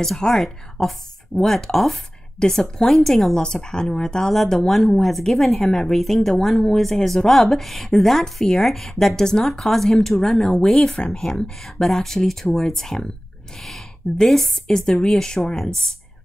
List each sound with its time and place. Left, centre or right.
0.2 s a woman's voice: centre